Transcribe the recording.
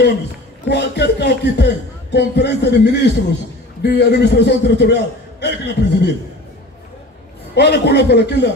Omis. Kualker kau ki ten konferensia di ministrus di administrason territorial, el ki na presidil. Ora ku na fala kila.